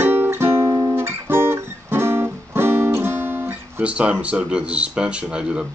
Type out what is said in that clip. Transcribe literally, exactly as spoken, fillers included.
This time, instead of doing the suspension, I did a